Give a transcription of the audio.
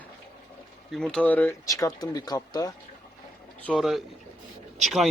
Yumurtaları çıkarttım bir kapta. Sonra çıkan